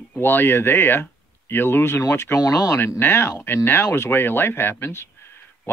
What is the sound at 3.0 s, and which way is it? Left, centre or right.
Speech, left.